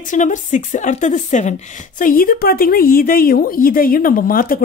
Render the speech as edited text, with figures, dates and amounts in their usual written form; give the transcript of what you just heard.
Next number 6, அடுத்தது 7. So இது பார்த்தீங்கன்னா இதையும் இதையும் நம்ம மாற்றக்கூடாது.